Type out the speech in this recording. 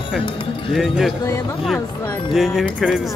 Yenge, Dayanamaz zaten. Yengenin kredisi.